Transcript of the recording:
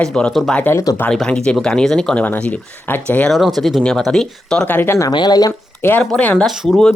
বড় তোর বাড়িতে আইলে তোর বাড়ি ভাঙি যাইব, গানিয়ে জানি কনে বানাছিল। আচ্ছা, এর ওর হচ্ছে ধনিয়া পাতা দি তরকারিটা নামাইয়া লাইলাম। এরপরে আমরা শুরু।